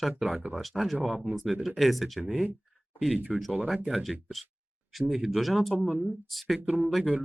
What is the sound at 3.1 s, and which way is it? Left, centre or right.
Speech, right.